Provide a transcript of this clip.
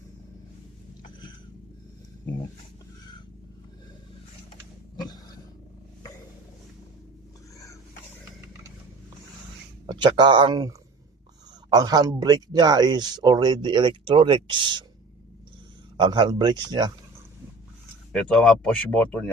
At saka ang handbrake niya is already electronics. Ang handbrakes niya. Ito ang mga push button niya.